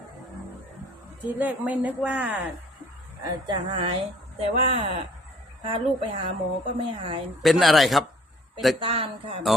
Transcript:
ทีแรกไม่นึกว่าจะหาย แต่ว่าพาลูกไปหาหมอก็ไม่หาย เป็นอะไรครับ เป็นตานค่ะ อ๋อ